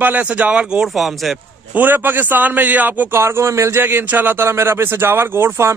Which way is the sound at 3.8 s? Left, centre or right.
Right.